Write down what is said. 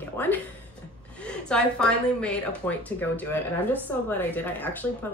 Get one. So I finally made a point to go do it, and I'm just so glad I did. I actually put